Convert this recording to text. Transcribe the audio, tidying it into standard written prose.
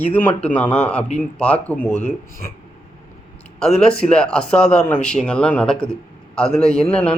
இது மட்டும்தானா அப்படின்னு பார்க்கும்போது அதில் சில அசாதாரண விஷயங்கள்லாம் நடக்குது. அதில் என்னென்னு.